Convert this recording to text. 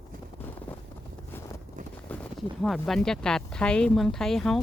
คิดฮอดบรรยากาศไทยเมืองไทยเฮา